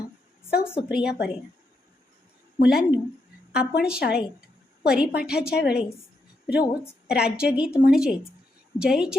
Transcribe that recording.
सौ सुप्रिया परेरा. मुलांनो, आपण शाळेत परिपाठाच्या वेळेस रोज राज्यगीत म्हणजेच जय.